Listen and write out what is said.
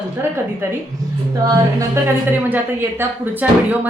नंतर कधीतरी. तर नंतर कधीतरी म्हणजे आता येत्या पुढच्या व्हिडिओ.